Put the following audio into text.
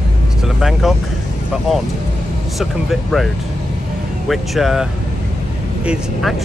Still in Bangkok, but on Sukhumvit Road, which is